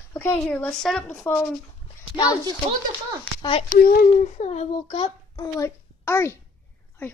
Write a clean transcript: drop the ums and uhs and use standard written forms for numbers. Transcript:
Okay, here, let's set up the phone. No, just hold the phone. I realized I woke up. I'm like, Ari.